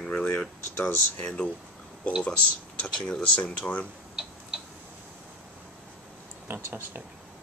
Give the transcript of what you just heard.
Really, it does handle all of us touching it at the same time. Fantastic.